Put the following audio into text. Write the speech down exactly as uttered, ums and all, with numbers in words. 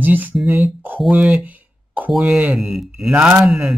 Disney Cruella.